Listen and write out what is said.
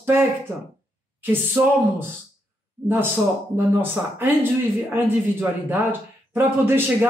Aspecto que somos na nossa individualidade para poder chegar.